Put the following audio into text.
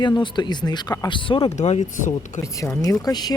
І знижка аж 42%. Ця мілка ще.